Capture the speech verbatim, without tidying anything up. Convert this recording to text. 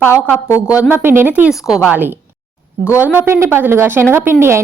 పావు కప్పు గోధుమ పిండిని తీసుకోవాలి. గోధుమ పిండి బదులుగా శనగపిండి.